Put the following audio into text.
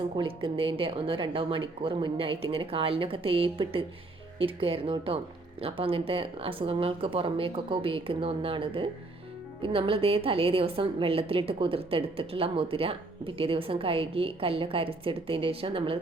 കുളിക്കുന്നതിൻ്റെ 1-2 മണിക്കൂർ മുന്നായിട്ട് ഇങ്ങനെ കാലിനൊക്കെ തേപ്പിട്ട് ഇരിക്കുമായിരുന്നു കേട്ടോ. അപ്പോൾ അങ്ങനത്തെ അസുഖങ്ങൾക്ക് പുറമേക്കൊക്കെ ഉപയോഗിക്കുന്ന ഒന്നാണിത്. പിന്നെ നമ്മളിതേ തലേ ദിവസം വെള്ളത്തിലിട്ട് കുതിർത്തെടുത്തിട്ടുള്ള മുതിര പിറ്റേ ദിവസം കഴുകി കല്ലൊക്കെ അരച്ചെടുത്തതിന് ശേഷം നമ്മൾ